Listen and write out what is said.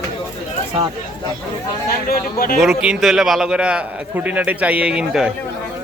গরু কিনতে হলে ভালো করে খুঁটিনাটি চাইয়ে কিনতে হয়।